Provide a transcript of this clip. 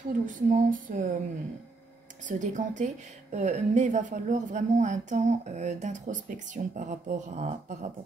Tout doucement se décanter, mais il va falloir vraiment un temps d'introspection par rapport